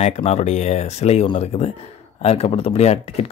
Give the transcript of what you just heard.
நாயக்கனாருடைய சிலை ஒன்று இருக்குது. அதுக்கு அடுத்தபடியாக டிக்கெட்.